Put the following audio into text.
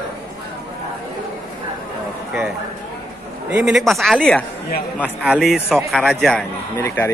Oke. Ini milik Mas Ali ya? Ya. Mas Ali Sokaraja ini milik dari